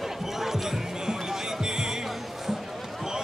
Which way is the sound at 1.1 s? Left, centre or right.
Right.